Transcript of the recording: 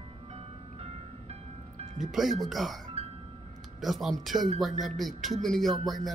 You play with God. That's why I'm telling you right now today, too many of y'all right now.